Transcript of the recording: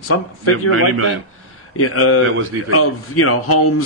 Some figure like 90 million. that. Yeah, That was the figure. Of, you know, homes.